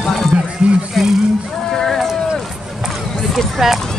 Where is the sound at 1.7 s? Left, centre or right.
Centre.